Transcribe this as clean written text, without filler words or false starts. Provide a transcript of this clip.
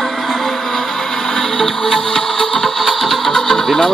Dinamo.